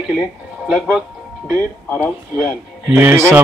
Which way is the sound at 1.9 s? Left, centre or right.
Centre.